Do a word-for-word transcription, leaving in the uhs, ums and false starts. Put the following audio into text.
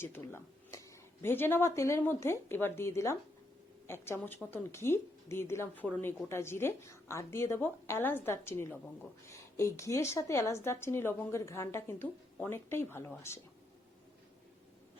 তুললাম। ভেজে নেওয়া তেলের মধ্যে এবার দিয়ে দিলাম এক চামচ মতন ঘি, দিয়ে দিলাম ফোড়নে গোটা জিরে, আর দিয়ে দেবো এলাচ, দারচিনি, লবঙ্গ। এই ঘিয়ের সাথে এলাচ, দারচিনি, লবঙ্গের ঘ্রাণটা কিন্তু অনেকটাই ভালো আসে।